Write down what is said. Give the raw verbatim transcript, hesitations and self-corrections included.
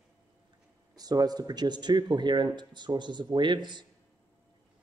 so as to produce two coherent sources of waves.